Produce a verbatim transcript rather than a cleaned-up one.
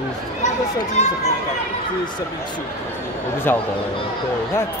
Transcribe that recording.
那这设计是什么样的概念？是生命树还是？我不晓得，对，那。